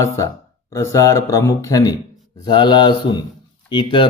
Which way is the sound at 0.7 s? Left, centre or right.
Centre.